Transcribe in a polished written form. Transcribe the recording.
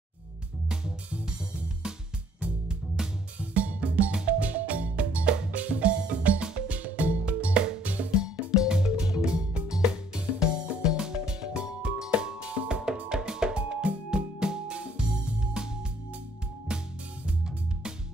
(no speech)